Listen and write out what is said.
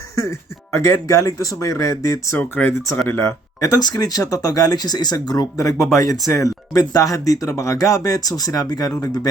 Again, galing to sa may Reddit, so credit sa kanila. Itong screenshot na to, galing siya sa isang group na nagba-buy and sell. Bentahan dito ng mga gamit, so sinabi nga nung nagbebenta